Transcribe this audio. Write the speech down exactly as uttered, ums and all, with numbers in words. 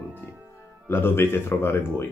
La dovete trovare voi.